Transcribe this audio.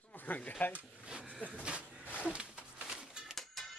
Come on, guys.